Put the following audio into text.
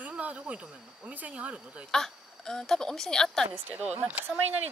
車はどこに止めるの？お店にあるの？大体。あ、うん、多分お店にあったんですけど、なんか笠間稲荷。